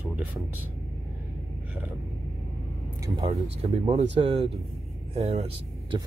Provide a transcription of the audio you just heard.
All different components can be monitored, and air at different.